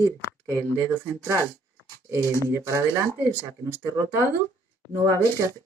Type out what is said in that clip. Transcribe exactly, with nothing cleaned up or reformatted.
Que el dedo central eh, mire para adelante, o sea, que no esté rotado, no va a haber que,